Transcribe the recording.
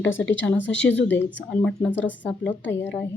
मिनिटासाठी छान असं शिजू द्यायचं आणि मटणाचा रस्सा आपला तयार आहे.